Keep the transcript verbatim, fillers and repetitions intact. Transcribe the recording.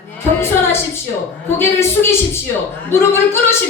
겸손하십시오. 고개를 숙이십시오. 무릎을 꿇으십시오.